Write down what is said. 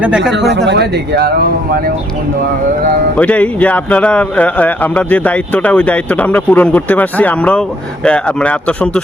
দেখার পরে সবাই দেখি আরো মানে অন্য। ওইটাই যে আপনারা আমরা যে দায়িত্বটা, ওই দায়িত্বটা আমরা পূরণ করতে পারছি, আমরাও মানে আত্মসন্তুষ্ট।